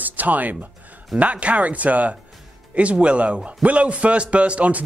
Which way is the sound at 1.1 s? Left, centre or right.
Right.